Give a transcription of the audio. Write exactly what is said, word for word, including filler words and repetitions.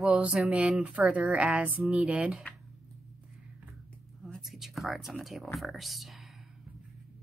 We'll zoom in further as needed. Let's get your cards on the table first.